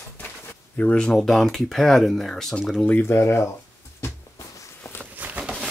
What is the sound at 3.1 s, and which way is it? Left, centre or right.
Speech, left.